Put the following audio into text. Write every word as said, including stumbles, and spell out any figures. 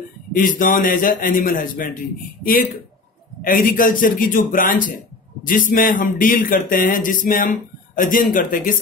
is known as animal husbandry. एक agriculture की जो ब्रांच है जिसमें हम डील करते हैं, जिसमें हम अध्ययन करते हैं, किस।